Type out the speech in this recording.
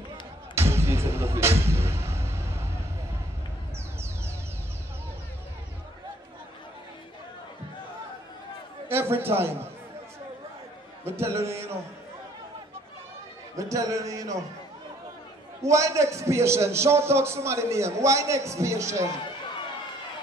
Every time. Me telling you, you know. Me telling you, you know. Why next patient? Shout out somebody name. Why next patient?